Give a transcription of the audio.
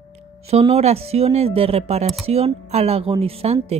Son oraciones de reparación al agonizante.